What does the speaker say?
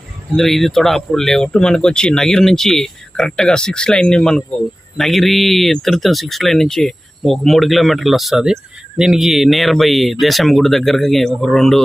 ఇందులో ఇది తొడ అప్రూవ్ లేఅవుట్. మనకు వచ్చి నగిరి నుంచి కరెక్ట్గా 6 లైన్, మనకు నగిరి తిరుత్తణి 6 లైన్ నుంచి ఒక 3 కిలోమీటర్లు వస్తుంది. దీనికి నియర్ బై దేశం గుడి దగ్గరకి ఒక 2